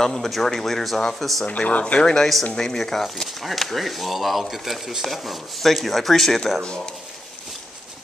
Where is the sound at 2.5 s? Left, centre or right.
Centre.